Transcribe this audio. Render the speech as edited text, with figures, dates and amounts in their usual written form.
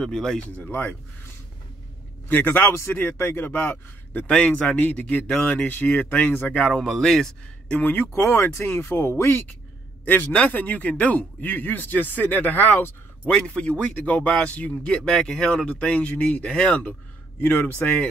Tribulations in life. Yeah, because I was sitting here thinking about the things I need to get done this year, things I got on my list. And when you quarantine for a week, there's nothing you can do. You just sitting at the house waiting for your week to go by so you can get back and handle the things you need to handle. You know what I'm saying?